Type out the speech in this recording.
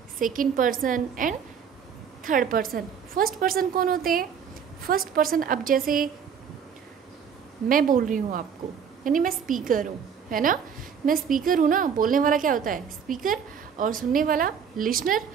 Second person and third person. First person कौन होते हैं? फर्स्ट पर्सन, अब जैसे मैं बोल रही हूँ आपको, यानी मैं स्पीकर हूँ, है ना, मैं स्पीकर हूँ ना, बोलने वाला क्या होता है? स्पीकर, और सुनने वाला लिसनर।